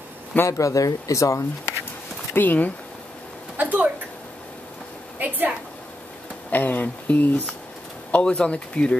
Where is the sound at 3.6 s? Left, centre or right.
Right.